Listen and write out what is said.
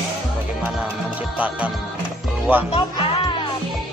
Bagaimana menciptakan peluang.